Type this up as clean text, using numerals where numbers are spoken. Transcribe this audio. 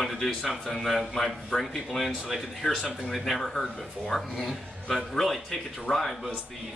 To do something that might bring people in so they could hear something they'd never heard before. But really, Ticket to Ride was the